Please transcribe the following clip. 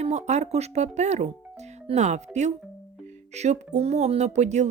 Аркуш паперу навпіл, щоб умовно поділити.